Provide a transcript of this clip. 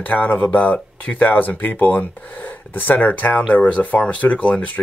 A town of about 2,000 people, and at the center of town there was a pharmaceutical industry.